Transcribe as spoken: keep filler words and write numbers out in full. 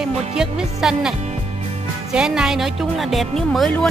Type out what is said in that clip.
Một chiếc Vision này. Xe này nói chung là đẹp như mới luôn.